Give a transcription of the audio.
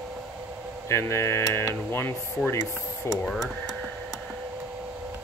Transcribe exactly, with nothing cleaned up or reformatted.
And then one forty-four.